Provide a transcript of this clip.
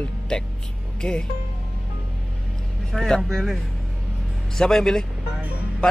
Tech. Oke. Saya yang pilih. Siapa yang pilih? Saya. Pak.